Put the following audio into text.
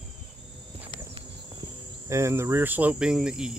And the rear slope being the E.